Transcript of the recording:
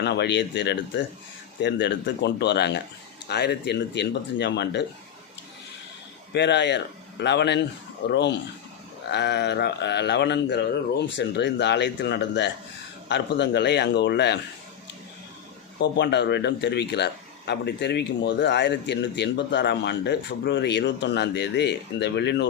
வழியை தேர்ந்தெடுத்து கொண்டு வராங்க. 1885ஆம் ஆண்டு பேராயர் லவணன் லவணன்கிறவர் ரோம் சென்று இந்த ஆலயத்தில் நடந்த அற்புதங்களை அங்கே உள்ள போப்பாண்டவரிடம் தெரிவிக்கிறார். அப்படி தெரிவிக்கும் போது 1886ஆம் ஆண்டு பிப்ரவரி 21ஆம் தேதி இந்த வில்லியனூர்.